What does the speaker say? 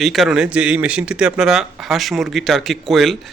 এই কারণে যে এই মেশিনটিতে আপনারা হাঁস, মুরগি, টার্কি, কোয়েল।